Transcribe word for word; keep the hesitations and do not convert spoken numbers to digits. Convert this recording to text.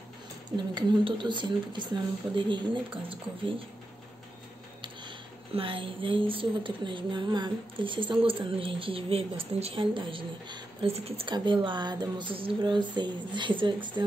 Ainda bem que eu não tô tossindo, porque senão eu não poderia ir, né? Por causa do Covid. Mas é isso, eu vou terminar de me arrumar. E vocês estão gostando, gente, de ver bastante realidade, né? Parece que descabelada, mostro tudo pra vocês. Espero que vocês tenham